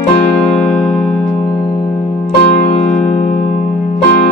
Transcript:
(no speech)